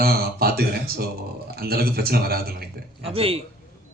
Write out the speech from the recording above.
பார்த்துக்கிறேன். ஸோ அந்தளவுக்கு பிரச்சனை வராதுன்னு நினைக்கிறேன். அபி.